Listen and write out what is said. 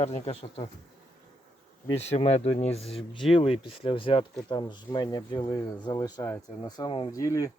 Що то більше меду, ніж бджіли, і після взятку там жменя бджоли залишається. На самом ділі.